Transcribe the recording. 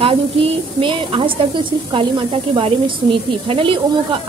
बता दूं कि मैं आज तक तो सिर्फ काली माता के बारे में सुनी थी। फाइनली वो मौका।